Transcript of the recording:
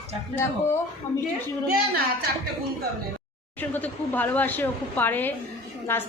দেখো আমি করতে খুব ভালোবাসে, ও খুব পারে নাচ।